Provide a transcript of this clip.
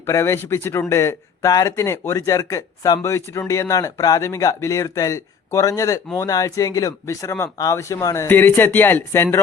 പ്രവേശിപ്പിച്ചിട്ടുണ്ട്. താരത്തിന് ഒരു ജെർക്ക് സംഭവിച്ചിട്ടുണ്ട് എന്നാണ് പ്രാഥമിക വിലയിരുത്തൽ. കുറഞ്ഞത് 3 ആഴ്ചയെങ്കിലും വിശ്രമം ആവശ്യമാണ്. തിരിച്ചെത്തിയാൽ സെന്റർ.